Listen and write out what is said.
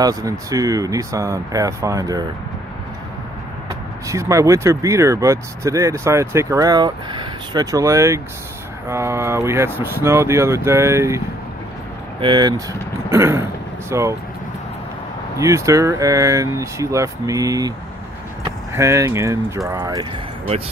2002 Nissan Pathfinder. She's my winter beater, but today I decided to take her out, stretch her legs. We had some snow the other day, and so used her, and she left me hanging dry, which